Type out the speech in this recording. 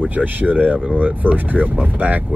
Which I should have. And on that first trip, my back